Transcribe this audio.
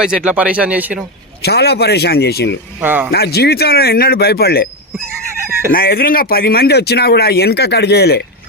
ఎట్లా పరేషాన్ చేసిరు? చాలా పరేషాన్ చేసిండ్రు. నా జీవితంలో ఎన్నడూ భయపడలే. నా ఎదురుగా 10 మంది వచ్చినా కూడా వెనక కడిగేయలే.